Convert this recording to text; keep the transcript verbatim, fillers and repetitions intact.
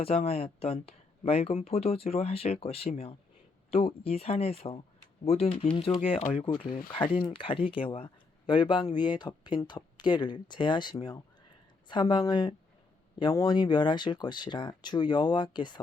저장하였던 맑은 포도주로 하실 것이며 또 이 산에서 모든 민족의 얼굴을 가린 가리개와 열방 위에 덮인 덮개를 제하시며 사망을 영원히 멸하실 것이라. 주 여호와께서.